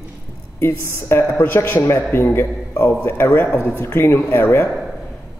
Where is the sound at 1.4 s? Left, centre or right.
Left.